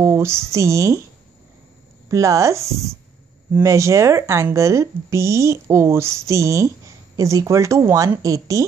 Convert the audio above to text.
plus measure angle BOC is equal to 180